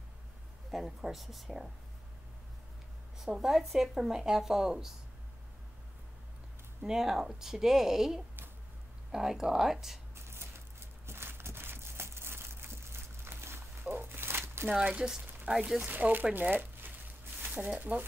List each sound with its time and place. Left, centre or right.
0.7 s speech: centre
3.3 s speech: centre
6.8 s speech: centre
10.2 s a sound: right
14.8 s speech: centre; by 16.9 s right
17.4 s a sound: right
17.6 s speech: right